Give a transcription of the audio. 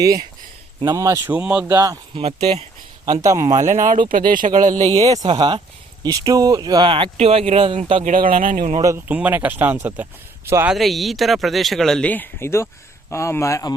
ನಮ್ಮ ಶಿವಮೊಗ್ಗ ಮತ್ತು ಅಂಥ ಮಲೆನಾಡು ಪ್ರದೇಶಗಳಲ್ಲಿಯೇ ಸಹ ಇಷ್ಟು ಆ್ಯಕ್ಟಿವ್ ಆಗಿರೋಂಥ ಗಿಡಗಳನ್ನು ನೀವು ನೋಡೋದು ತುಂಬಾ ಕಷ್ಟ ಅನಿಸುತ್ತೆ. ಸೊ ಆದರೆ ಈ ಥರ ಪ್ರದೇಶಗಳಲ್ಲಿ ಇದು.